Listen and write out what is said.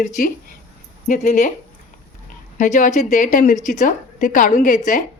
मिरची घेतलेली आहे. ह्याच्यावरचे देठ आहे मिरचीचं, ते काढून घ्यायचं आहे.